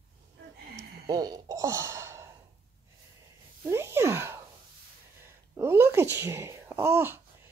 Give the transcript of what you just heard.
Oh, Leo, look at you. Oh.